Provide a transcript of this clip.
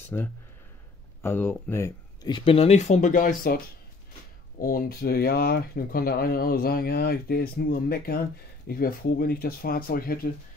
Ne? Also, nee, ich bin da nicht von begeistert. Und ja, dann kann der eine oder andere sagen, ja, der ist nur am Meckern. Ich wäre froh, wenn ich das Fahrzeug hätte.